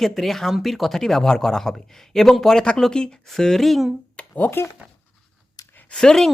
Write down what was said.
ক্ষেত্রে হাম্পির কথাটি ব্যবহার করা হবে। এবং পরে থাকলো কি? Sering. ওকে, sering।